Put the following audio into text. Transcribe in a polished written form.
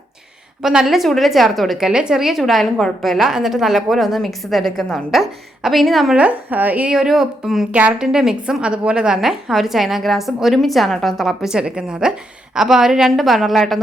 അപ്പോൾ നല്ല ചൂടിൽ ചേർത്ത് കൊടുക്കല്ലേ, ചെറിയ ചൂടായാലും കുഴപ്പമില്ല. എന്നിട്ട് നല്ലപോലെ ഒന്ന് മിക്സ് ചെയ്തെടുക്കുന്നുണ്ട്. അപ്പോൾ ഇനി നമ്മൾ ഈ ഒരു ക്യാരറ്റിന്റെ മിക്സും അതുപോലെ തന്നെ ആ ഒരു ചൈന ഗ്രാസും ഒരുമിച്ചാണ് കേട്ടോ തിളപ്പിച്ചെടുക്കുന്നത്. അപ്പോൾ ആ ഒരു രണ്ട് ബർണറിലായിട്ടൊന്ന്.